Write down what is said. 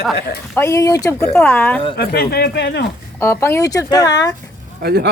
O, i-YouTube ko to ha. Pe, tayo, pe, ano? O, pang YouTube to ha. Ayan.